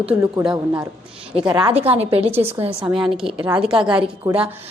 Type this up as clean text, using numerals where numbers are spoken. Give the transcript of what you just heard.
కూతుళ్ళు కూడా ఉన్నారు. ఇక రాధికాని పెళ్లి చేసుకునే సమయానికి రాధికా గారికి కూడా